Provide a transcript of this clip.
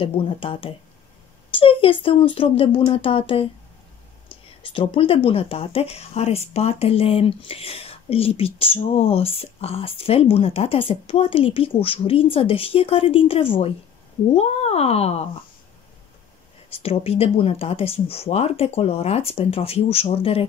De bunătate. Ce este un strop de bunătate? Stropul de bunătate are spatele lipicios. Astfel, bunătatea se poate lipi cu ușurință de fiecare dintre voi. Wow! Stropii de bunătate sunt foarte colorați pentru a fi ușor de